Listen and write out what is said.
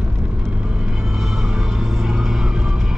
(no speech)